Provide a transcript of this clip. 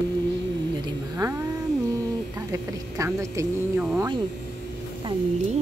Niño de mami, está refrescando este niño hoy. Tan lindo.